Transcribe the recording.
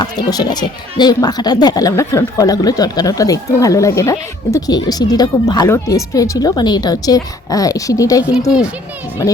মাখতে বসে গেছে। যাই হোক, মাখাটা দেখালাম না, কারণ কলাগুলো চটকানোটা দেখতেও ভালো লাগে না। কিন্তু সিন্নিটা খুব ভালো টেস্ট হয়েছিল। মানে এটা হচ্ছে সিন্নিটাই কিন্তু মানে।